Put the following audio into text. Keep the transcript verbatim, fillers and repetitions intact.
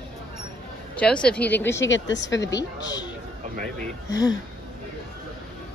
Joseph, you think we should get this for the beach? Oh, maybe.